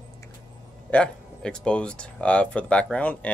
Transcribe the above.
Yeah, exposed for the background.